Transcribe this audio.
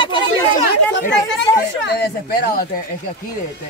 Te desespera, es que aquí.